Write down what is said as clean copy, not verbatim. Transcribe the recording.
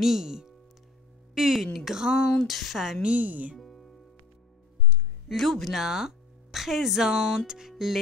Une grande famille. Loubna présente.